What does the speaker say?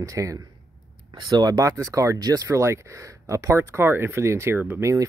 Tan. So I bought this car just for like a parts car and for the interior, but mainly